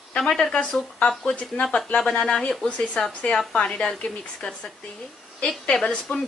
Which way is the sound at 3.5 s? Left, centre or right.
Left.